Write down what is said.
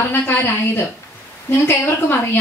കാരണക്കാരായത് നിങ്ങൾക്ക് ഏവർക്കും അറിയാം.